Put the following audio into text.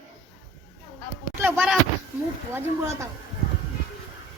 એટલે ઉભા રહો, હું ભુવાજીને બોલાવતા આવું.